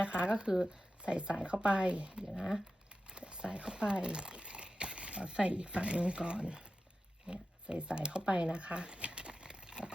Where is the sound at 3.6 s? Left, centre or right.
Right.